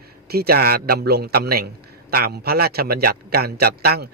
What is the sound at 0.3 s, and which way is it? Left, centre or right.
A man's voice, right.